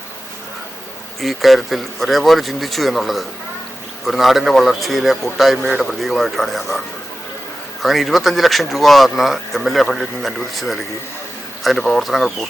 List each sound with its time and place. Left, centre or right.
1.2 s speech: centre